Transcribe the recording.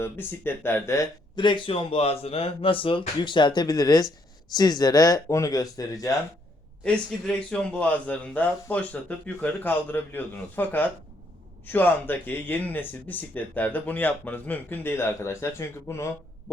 Bisikletlerde direksiyon boğazını nasıl yükseltebiliriz? Sizlere onu göstereceğim. Eski direksiyon boğazlarında boşlatıp yukarı kaldırabiliyordunuz. Fakat şu andaki yeni nesil bisikletlerde bunu yapmanız mümkün değil arkadaşlar. Çünkü bunu